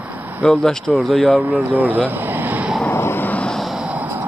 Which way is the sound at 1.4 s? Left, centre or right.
Right.